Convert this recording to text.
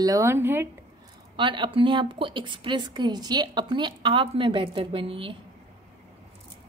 Learn it और अपने आप को एक्सप्रेस कीजिए, अपने आप में बेहतर बनिए।